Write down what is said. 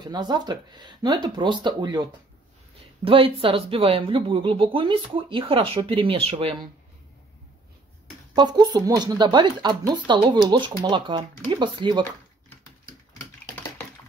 На завтрак, но это просто улет. 2 яйца разбиваем в любую глубокую миску и хорошо перемешиваем. По вкусу можно добавить 1 столовую ложку молока, либо сливок.